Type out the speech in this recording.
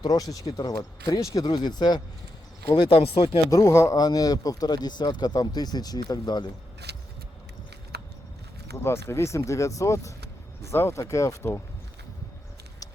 Трошечки торгувати. Трішки, друзі, це коли там сотня друга, а не півтора десятка, там тисячі і так далі. Будь ласка, 8900 за таке авто.